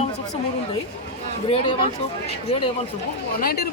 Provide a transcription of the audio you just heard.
Soups మూడు ఉంటాయి. Grade A1 soup, grade A1 soup 90.